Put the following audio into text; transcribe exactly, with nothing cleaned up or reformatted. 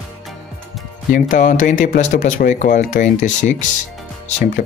Yung taon, twenty plus two plus four equal twenty-six. Simplify.